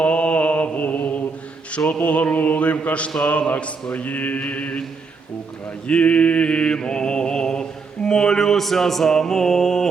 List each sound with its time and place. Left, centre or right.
0.0 s mantra: left
5.9 s mantra: left; by 9.9 s centre